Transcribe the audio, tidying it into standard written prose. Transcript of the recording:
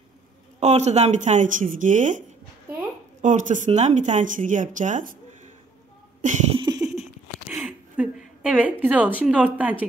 Ortadan bir tane çizgi. Ne? Ortasından bir tane çizgi yapacağız. Evet, güzel oldu. Şimdi ortadan çek.